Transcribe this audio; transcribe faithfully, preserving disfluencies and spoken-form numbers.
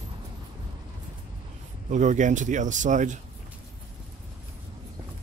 We'll go again to the other side.